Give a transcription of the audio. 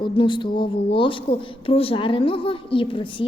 1 столову ложку прожареного і.